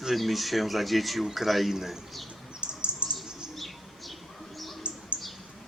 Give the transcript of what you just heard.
Módlmy się za dzieci Ukrainy.